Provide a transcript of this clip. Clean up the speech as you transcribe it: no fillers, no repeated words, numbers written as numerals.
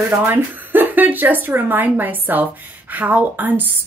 On just to remind myself how unstoppable.